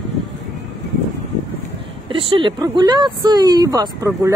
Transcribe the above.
Решили прогуляться и вас прогулять.